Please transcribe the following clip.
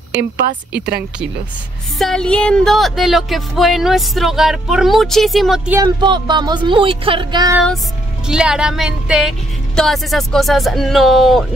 En paz y tranquilos. Saliendo de lo que fue nuestro hogar por muchísimo tiempo, vamos muy cargados. Claramente todas esas cosas no